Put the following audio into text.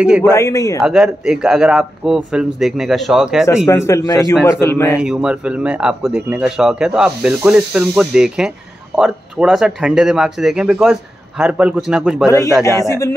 देखिए, बुराई नहीं है। अगर आपको फिल्म्स देखने का शौक है, सस्पेंस फिल्म है, ह्यूमर फिल्म है, ह्यूमर फिल्म है, आपको देखने का शौक है तो आप बिल्कुल इस फिल्म को देखें और थोड़ा सा ठंडे दिमाग से देखें, because हर पल कुछ ना कुछ बदलता जा रहा है।